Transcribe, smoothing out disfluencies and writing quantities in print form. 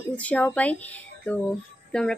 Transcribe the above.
উৎসাহ পাই। তো তোমরা।